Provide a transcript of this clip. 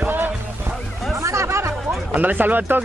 Ándale, salva el toque.